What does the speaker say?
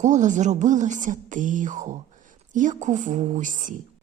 Коло зробилося тихо, як у вусі.